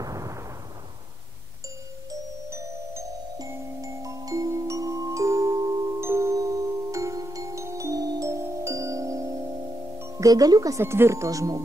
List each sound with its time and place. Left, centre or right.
0.0 s artillery fire: right
2.5 s glockenspiel: right
5.9 s glockenspiel: right
8.3 s music: right
10.1 s speech: right
10.8 s speech: right